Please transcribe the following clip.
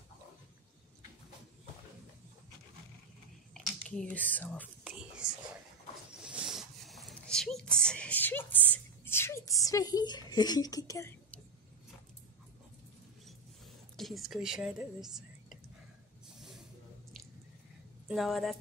I can use some of these sweets, sweets, sweets right here. You can get it. He's going to try the other side. No, that's.